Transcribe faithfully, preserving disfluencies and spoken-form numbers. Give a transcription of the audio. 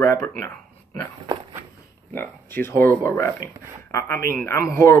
Rapper. No, no, no. She's horrible at rapping. I, I mean, I'm horrible.